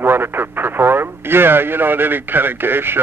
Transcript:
Wanted to perform? Yeah, you know, at any kind of gay show.